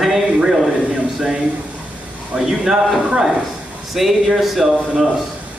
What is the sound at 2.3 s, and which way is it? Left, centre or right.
Speech, centre.